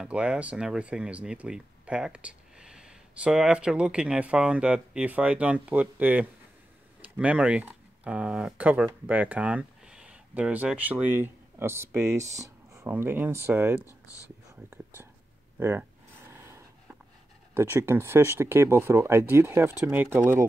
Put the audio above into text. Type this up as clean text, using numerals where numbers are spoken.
Glass, and everything is neatly packed. So after looking, I found that if I don't put the memory cover back on, there is actually a space from the inside. Let's see if I could, there, that you can fish the cable through. I did have to make a little